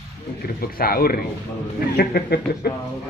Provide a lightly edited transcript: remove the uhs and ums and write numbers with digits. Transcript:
Grebek sahur iki.